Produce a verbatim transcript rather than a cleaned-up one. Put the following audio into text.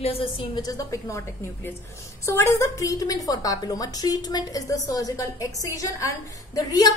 Is seen, which is the pyknotic nucleus. So what is the treatment for papilloma? Treatment is the surgical excision and the reuptake.